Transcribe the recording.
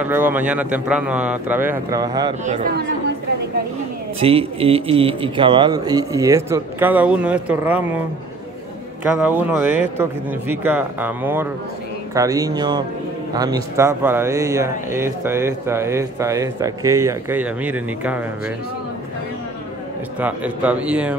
Luego mañana temprano otra vez a trabajar, pero... Y esta es una muestra de cariño, mire. Sí, y cabal, y esto, cada uno de estos ramos, cada uno de estos que significa amor, cariño, amistad para ella, esta, esta, esta, esta, aquella, aquella, miren, ni caben, ¿ves? Está bien.